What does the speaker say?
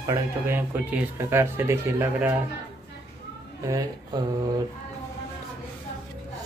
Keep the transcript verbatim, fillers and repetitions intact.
पड़ चुके हैं, कुछ इस प्रकार से देखिए लग रहा है। और।